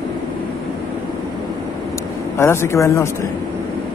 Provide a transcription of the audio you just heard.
Ara sí que ve el nostre.